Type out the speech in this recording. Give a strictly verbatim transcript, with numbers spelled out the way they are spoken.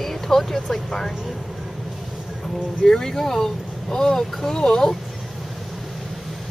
I told you it's like Barney. Oh, here we go. Oh, cool.